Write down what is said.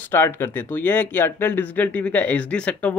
Start करते हैं। तो ये एक Airtel digital TV का HD set top.